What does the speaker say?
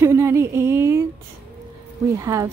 $2.98. We have